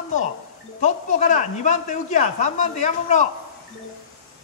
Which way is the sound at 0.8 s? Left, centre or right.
Left.